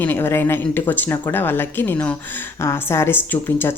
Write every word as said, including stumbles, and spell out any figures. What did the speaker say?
నేను ఎవరైనా ఇంటికి వచ్చినా కూడా వాళ్ళకి నేను శారీస్ చూపించ.